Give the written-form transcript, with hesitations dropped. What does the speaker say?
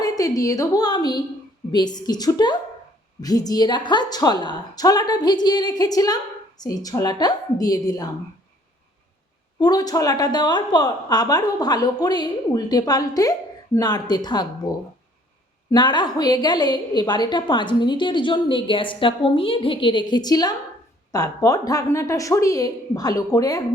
এতে দিয়ে দেবো আমি বেশ কিছুটা ভিজিয়ে রাখা ছোলা। ছোলাটা ভিজিয়ে রেখেছিলাম, সেই ছোলাটা দিয়ে দিলাম। পুরো ছোলাটা দেওয়ার পর আবারও ভালো করে উল্টে পাল্টে নাড়তে থাকবো। নাড়া হয়ে গেলে এবার এটা 5 মিনিটের জন্যে গ্যাসটা কমিয়ে ঢেকে রেখেছিলাম। তারপর ঢাকনাটা সরিয়ে ভালো করে একবার।